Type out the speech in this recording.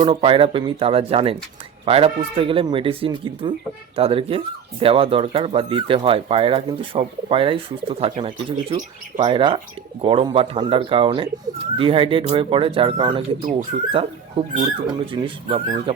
কোনো পায়রা প্রেমী তারা জানেন, পায়রা পুষতে গেলে মেডিসিন কিন্তু তাদেরকে দেওয়া দরকার বা দিতে হয়। পায়রা কিন্তু সব পায়রাই সুস্থ থাকে না, কিছু কিছু পায়রা গরম বা ঠান্ডার কারণে ডিহাইড্রেট হয়ে পড়ে, যার কারণে কিন্তু ওষুধটা খুব গুরুত্বপূর্ণ জিনিস বা ভূমিকা।